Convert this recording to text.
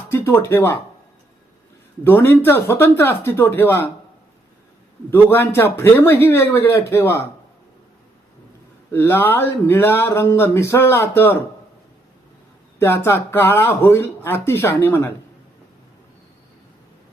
अस्तित्व ठेवा, दोन्हींचं स्वतंत्र अस्तित्व ठेवा, दोघांच्या फ्रेमही वेगवेगळ्या ठेवा. लाल निळा रंग मिसळला तर त्याचा काळा होईल, अतिशहाणे म्हणाले.